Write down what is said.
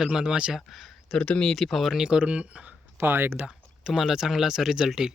मधमाशा, तर तुम्ही ती फवारणी करून पहा एकदा, तुम्हाला चांगला असा रिझल्ट येईल.